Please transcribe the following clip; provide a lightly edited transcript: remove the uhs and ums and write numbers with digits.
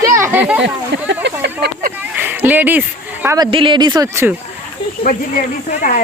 Ladies, આ બધી લેડીસો જ છું. બધી લેડીસો.